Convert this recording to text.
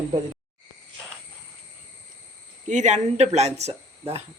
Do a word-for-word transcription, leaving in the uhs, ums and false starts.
അൻപത്. ഈ രണ്ട് പ്ലാന്റ്സ് ദാ.